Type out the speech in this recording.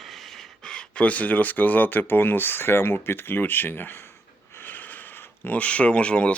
Просять розказати повну схему підключення. Ну, що я можу вам розказати?